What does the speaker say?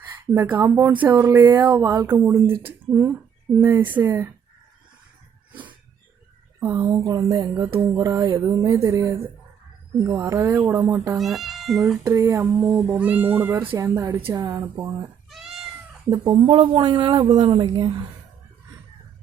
இந்த காம்பவுண்ட் செவர்லேயே அவ வாழ்க்கை முடிஞ்சிட்டு. என்ன வயசு பாவம் குழந்தை எங்கே தூங்குறா எதுவுமே தெரியாது. இங்கே வரவே விட மாட்டாங்க. மிலிட்ரி, அம்மு, பொம்மி 3 பேர் சேர்ந்து அடித்து அனுப்புவாங்க. இந்த பொம்பளை போனீங்கனாலும் அப்படி தான் நினைக்கிறேன்.